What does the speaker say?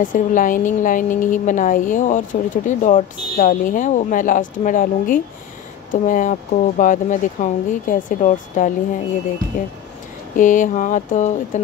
सिर्फ lining lining ही बनाई है और छोटी छोटी डॉट्स डाली हैं, वो मैं लास्ट में डालूँगी, तो मैं आपको बाद में दिखाऊंगी कैसे डॉट्स डाली हैं। ये देखिए, ये हाथ इतना।